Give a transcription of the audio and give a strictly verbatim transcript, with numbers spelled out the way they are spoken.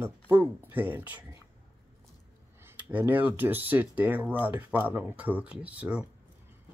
The food pantry. And it'll just sit there and rot if I don't cook it. So.